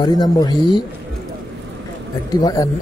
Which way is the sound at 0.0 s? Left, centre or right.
Centre.